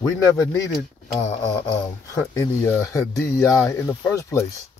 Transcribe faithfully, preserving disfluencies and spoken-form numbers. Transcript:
We never needed uh, uh, uh, any uh, D E I in the first place.